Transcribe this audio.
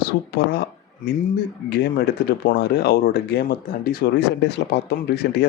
சூப்பராக நின்று கேம் எடுத்துகிட்டு போனார் அவரோட கேமை தாண்டி. ஸோ ரீசெண்ட் டேஸில் பார்த்தோம், ரீசெண்ட்.